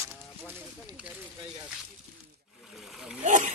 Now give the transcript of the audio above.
बनेको छ नि के अरे गाईघाट।